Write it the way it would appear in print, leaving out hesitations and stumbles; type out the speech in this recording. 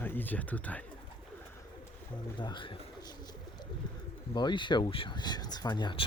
Idzie tutaj. Pod dachem. Boi się usiąść, cwaniaczek.